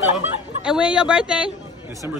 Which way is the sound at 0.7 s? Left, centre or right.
Centre.